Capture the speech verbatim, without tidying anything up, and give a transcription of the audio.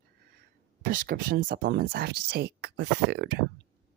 prescription supplements I have to take with food.